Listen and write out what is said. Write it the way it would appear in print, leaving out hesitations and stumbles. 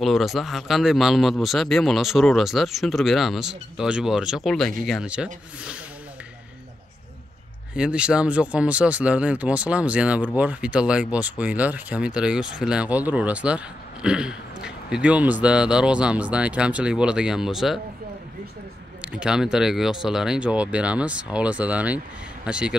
Qilaverasizlar. Har qanday ma'lumot bo'lsa, bemalol so'raverasizlar, tushuntirib beramiz. Iloji boricha, qo'ldan kelganicha. Endi ishlarimiz yoqqan bo'lsa, sizlardan iltimos qilamiz, yana bir bor bitta like bosib qo'yinglar, kommentariyaga o'z fikrlaringni qoldiraverasizlar. Videomizda darvozamizdan kamchilik bo'ladigan bo'lsa, kommentariyaga yozsalaring javob beramiz. Xohlasalaring mana shu.